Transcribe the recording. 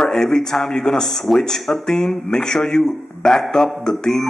Every time you're gonna switch a theme, make sure you backed up the theme.